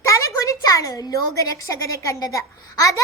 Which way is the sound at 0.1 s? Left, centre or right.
Left.